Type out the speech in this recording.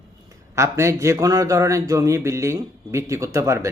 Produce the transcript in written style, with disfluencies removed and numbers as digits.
আপনি যে কোনো ধরনের জমি, বিল্ডিং বিক্রি করতে পারবেন।